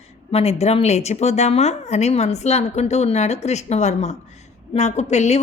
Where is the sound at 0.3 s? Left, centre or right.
Left.